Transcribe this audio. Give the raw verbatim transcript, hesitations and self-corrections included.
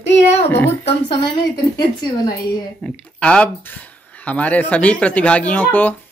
है और बहुत कम समय में इतनी अच्छी बनाई है। अब हमारे सभी प्रतिभागियों को।